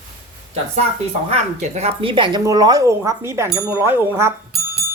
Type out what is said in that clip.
จัดสร้างปี 2517 นะครับ มีแบ่งจำนวน100องค์ครับ มีแบ่งจำนวน100องค์ครับ